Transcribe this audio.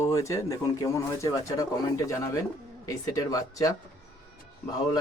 হয়েছে। দেখুন কেমন হয়েছে বাচ্চাটা, কমেন্টে জানাবেন। এই সেটের বাচ্চা ভালো।